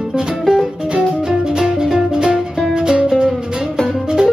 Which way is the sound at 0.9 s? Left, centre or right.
Centre.